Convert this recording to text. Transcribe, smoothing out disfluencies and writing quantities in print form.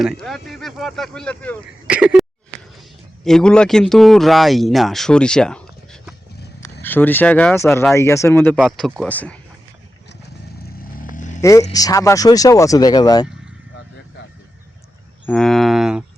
নাই। এগুলা কিন্তু রাই না, সরিষা। সরিষা গাছ আর রাই গাছের মধ্যে পার্থক্য আছে। এ সাদা সরিষাও আছে দেখা যায়। হ্যাঁ।